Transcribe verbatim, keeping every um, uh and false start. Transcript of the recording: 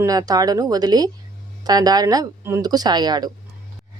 తాడును వదిలి తన దారిన ముందుకు సాగాడు.